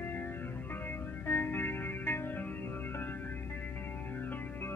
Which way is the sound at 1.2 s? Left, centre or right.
Left.